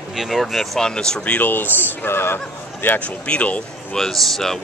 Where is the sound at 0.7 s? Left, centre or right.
Centre.